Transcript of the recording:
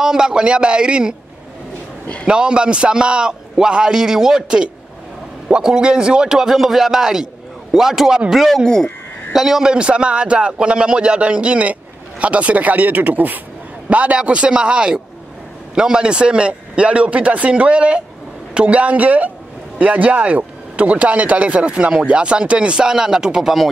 Naomba kwa niaba ya Irene, naomba msamaha wahariri wote, wakurugenzi wote wa vyombo vya habari, watu wa blogu, na niombe msamaha hata kwa namna moja hata nyingine, hata serikali yetu tukufu. Baada ya kusema hayo, naomba niseme yaliyopita si ndwele, tugange yajayo. Tukutane tarehe 31. Asanteni sana na tupo pamoja.